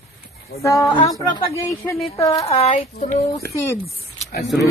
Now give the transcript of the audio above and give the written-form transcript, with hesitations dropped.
So, ang propagation nito ay through seeds. Through.